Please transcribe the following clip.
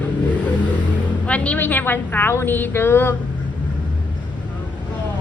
วันนี้ไม่ใช่วันเสาร์นี่เดิม